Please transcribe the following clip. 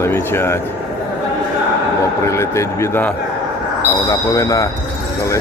Замічать. Бо прилетить біда, а вона повинна, коли.